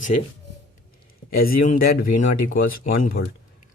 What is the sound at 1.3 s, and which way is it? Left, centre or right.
Speech, left.